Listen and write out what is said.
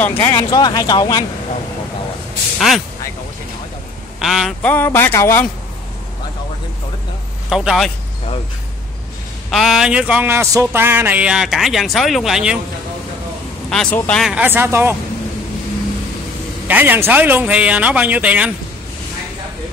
Còn khác anh có hai cầu không anh? Không, một cầu à. Hai cầu có xe nhỏ trong. À, có ba cầu không? Ba cầu thêm cầu đích nữa. Cầu trời. Ừ. À, như con Sota này cả dàn sới luôn là nhiêu? À, Sota, Sato. Cả dàn sới luôn thì nó bao nhiêu tiền anh?